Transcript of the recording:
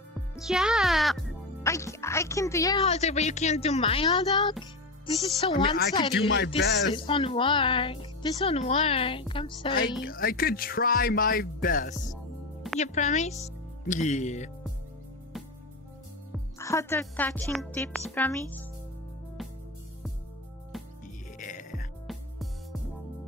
Yeah, I can do your hot dog, but you can't do my hot dog? This is so one-sided. I could do my best. This won't work. This won't work. I'm sorry. I could try my best. You promise? Yeah. Hot dog touching tips, promise? Yeah.